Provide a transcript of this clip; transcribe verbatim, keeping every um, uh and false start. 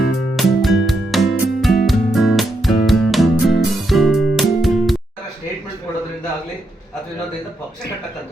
Statement ಕೊಡೋದ್ರಿಂದ ಆಗಲಿ ಅಥವಾ ಇನ್ನೊಂದರಿಂದ ಪಕ್ಷ ಕಟ್ಟಕ್ಕಂತ.